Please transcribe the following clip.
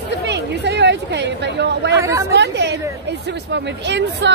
The thing, you say you're educated, but your way of responding is to respond with insults.